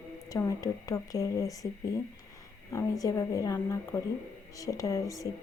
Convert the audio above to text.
টমেটোর টকের রেসিপি। আমি যেভাবে রান্না করি সেটা রেসিপি।